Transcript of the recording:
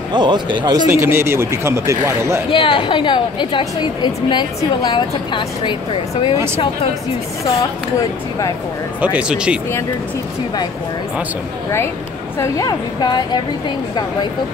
Oh, okay. I was thinking maybe it would become a big wad of lead. Yeah, I know. It's meant to allow it to pass straight through. So we always tell folks use soft wood 2x4s. Okay, so cheap. Standard cheap 2x4s. Awesome. Right? So yeah, we've got everything. We've got rifle